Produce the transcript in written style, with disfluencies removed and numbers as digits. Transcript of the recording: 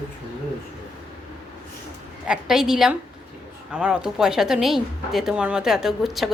সুন্দর হয়েছে। একটাই দিলাম, আমার অত পয়সা তো নেই যে তোমার মতো এত গোচ্ছা।